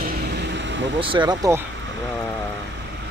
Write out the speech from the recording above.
Một mẫu xe Raptor.